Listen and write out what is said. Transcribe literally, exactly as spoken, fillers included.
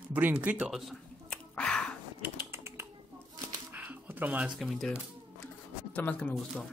Brinquitos. Ah. Otro más que me interesó. Otro más que me gustó.